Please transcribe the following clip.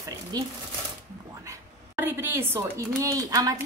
Freddi, buone. Ho ripreso i miei amatissimi.